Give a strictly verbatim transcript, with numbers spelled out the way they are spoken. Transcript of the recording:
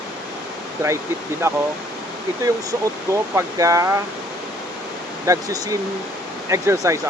Dry fit din ako. Ito yung suot ko pagka nagsiswim exercise.